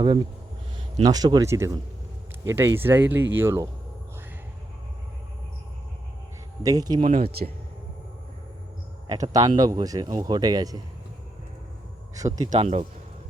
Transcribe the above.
আমি নষ্ট করেছি দেখুন। এটা ইসরায়েলি ইয়েলো। দেখে কি মনে হচ্ছে? একটা তাণ্ডব ঘটে গেছে, সত্যি তাণ্ডব।